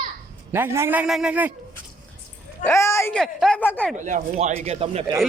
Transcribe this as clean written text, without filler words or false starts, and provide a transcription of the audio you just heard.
નાખ નાખ નાખ નાખ નાખ નાખ. એ આઈ ગઈ, એ પકડ. હું આવી ગયા તમને.